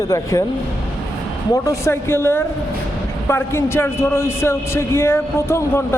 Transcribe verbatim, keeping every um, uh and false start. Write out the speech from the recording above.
দেখেন, মোটরসাইকেলের parking charge ধরা হয়েছে হচ্ছে গিয়ে প্রথম ঘন্টা।